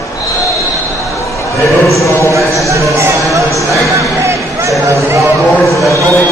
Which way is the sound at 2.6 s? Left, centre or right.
Right.